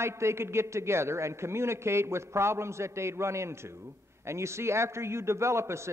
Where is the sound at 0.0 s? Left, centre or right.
Right.